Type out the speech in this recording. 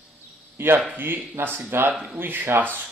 E aqui na cidade o inchaço.